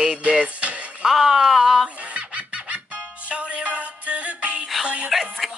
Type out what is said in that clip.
This. Ah. What is